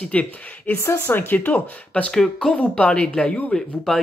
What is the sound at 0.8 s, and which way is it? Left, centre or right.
Speech, left.